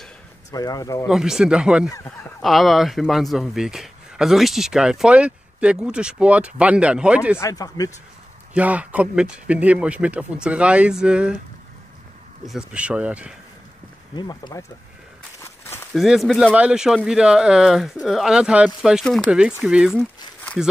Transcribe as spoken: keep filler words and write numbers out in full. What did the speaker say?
Zwei Jahre dauern. Noch ein bisschen dauern. Aber wir machen es auf den Weg. Also richtig geil. Voll der gute Sport, Wandern. Heute ist kommt einfach mit. Ja, kommt mit. Wir nehmen euch mit auf unsere Reise. Ist das bescheuert? Nee, mach doch weiter. Wir sind jetzt mittlerweile schon wieder äh, anderthalb, zwei Stunden unterwegs gewesen. Die